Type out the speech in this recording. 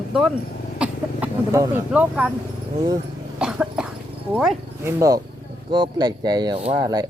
ต้น เดี๋ยวมันติดโรคกัน เออ โอ้ย นี่บอกก็แปลกใจอะว่าอะไร